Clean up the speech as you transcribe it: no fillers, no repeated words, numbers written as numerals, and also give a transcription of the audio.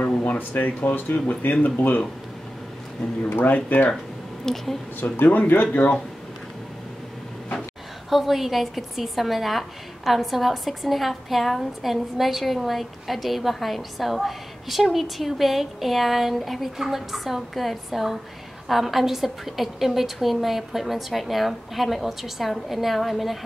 We want to stay close to within the blue. And you're right there. Okay. So doing good, girl. Hopefully you guys could see some of that. So about 6.5 pounds, and he's measuring like a day behind. So he shouldn't be too big, and everything looked so good. So I'm just in between my appointments right now. I had my ultrasound, and now I'm in a